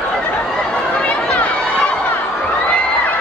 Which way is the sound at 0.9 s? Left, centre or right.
Centre.